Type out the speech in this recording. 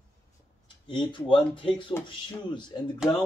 If one takes off shoes and ground